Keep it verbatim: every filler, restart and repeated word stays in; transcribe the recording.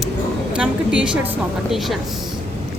നമുക്ക് ടീഷർട്ട്സ് നോക്കാം, ടീഷർട്ട്സ്.